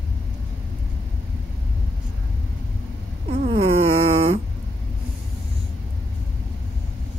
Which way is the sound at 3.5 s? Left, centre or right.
Right.